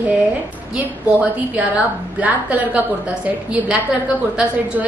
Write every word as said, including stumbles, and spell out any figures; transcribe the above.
है ये बहुत ही प्यारा ब्लैक कलर का कुर्ता सेट। ये ब्लैक कलर का कुर्ता सेट जो है।